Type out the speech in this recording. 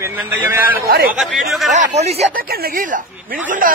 පෙන්නන්න අයියා මෙයාට. හරි. මොකක් වීඩියෝ කරන්නේ? පොලිසියත් එක්ක එන්න ගිහිල්ලා. මිනිසුන්ට.